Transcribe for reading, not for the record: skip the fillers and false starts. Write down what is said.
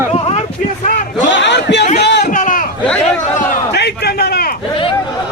Johar PSR! Johar PSR! Jai Kandala!